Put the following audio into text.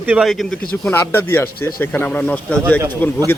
কিন্তু কিছুক্ষণ আড্ডা দিয়ে আসছে, সেখানে আমরা নস্টালজিয়া কিছুক্ষণ ভুগে।